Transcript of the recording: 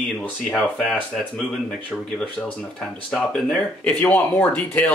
And we'll see how fast that's moving. Make sure we give ourselves enough time to stop in there. If you want more details